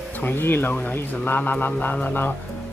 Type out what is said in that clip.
从一楼然后一直拉拉拉拉拉拉。